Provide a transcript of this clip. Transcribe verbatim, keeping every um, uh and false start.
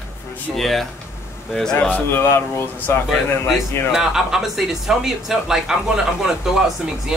For sure. Yeah, there's a lot. Absolutely a lot of rules in soccer, and then like But this- you know, now I'm, I'm gonna say this. Tell me, tell like I'm gonna I'm gonna throw out some examples.